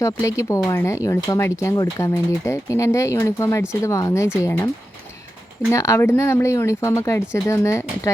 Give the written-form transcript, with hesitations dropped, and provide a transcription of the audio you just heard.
ഷോപ്പിലേക്ക് പോവാണ് യൂണിഫോം അടിക്കാൻ കൊടുക്കാൻ വേണ്ടിയിട്ട്. പിന്നെ എന്റെ യൂണിഫോം അടിച്ചത് വാങ്ങുകയും ചെയ്യണം. പിന്നെ അവിടുന്ന് നമ്മൾ യൂണിഫോമൊക്കെ അടിച്ചത് ഒന്ന് ട്രൈ.